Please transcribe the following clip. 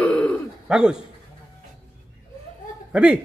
Bagus. Baby.